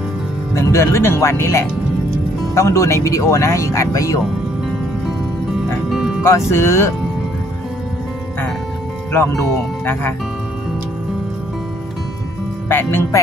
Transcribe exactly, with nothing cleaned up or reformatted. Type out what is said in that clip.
หนึ่งเดือนหรือหนึ่งวันนี้แหละ ต้องดูในวิดีโอนะหญิงอัดไว้อยู่ นะก็ซื้อ อ่า ลองดูนะคะ แปดหนึ่งแปด